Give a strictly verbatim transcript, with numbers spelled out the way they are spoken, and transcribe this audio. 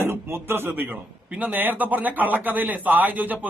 മുദ്ര ശ്രദ്ധിക്കണം. പിന്നെ നേരത്തെ പറഞ്ഞ കള്ളക്കഥയിലെ സഹായം ചോദിച്ച.